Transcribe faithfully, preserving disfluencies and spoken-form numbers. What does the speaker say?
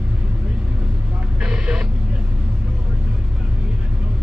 We just switched over, so it's gonna be at most.